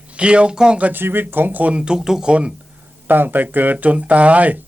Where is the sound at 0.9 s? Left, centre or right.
Right.